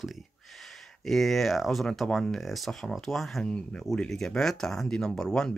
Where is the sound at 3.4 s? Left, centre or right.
Centre.